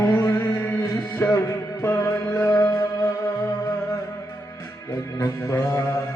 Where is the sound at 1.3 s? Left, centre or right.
Left.